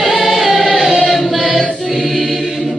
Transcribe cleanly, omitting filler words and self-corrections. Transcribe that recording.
Земле, син.